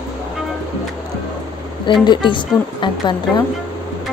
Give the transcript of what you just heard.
2 teaspoon add பண்ணுறேன்.